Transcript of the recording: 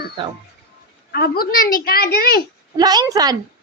Ikaw. Abot na ni ka diri. Lain sad.